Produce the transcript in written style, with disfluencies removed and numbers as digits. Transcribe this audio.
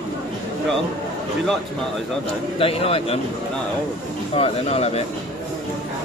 Go on. Do you like tomatoes? I don't. Don't you like them? No, horrible. Alright then, I'll have it.